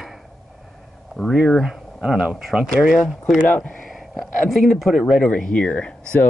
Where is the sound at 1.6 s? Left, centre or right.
Centre.